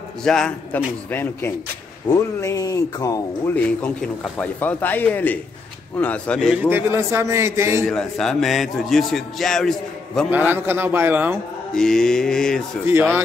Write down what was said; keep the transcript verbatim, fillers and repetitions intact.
Já estamos vendo quem? O Lincoln. O Lincoln que nunca pode faltar, e ele, o nosso amigo. Hoje teve lançamento, hein? Teve lançamento, disse o Jerry. Vamos lá. Vai lá no canal Bailão. Isso. Fiote.